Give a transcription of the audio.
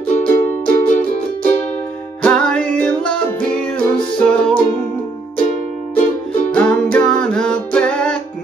I love you so. I'm gonna pack.